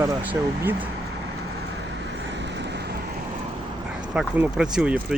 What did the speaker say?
Зараз ще обід. Так воно працює.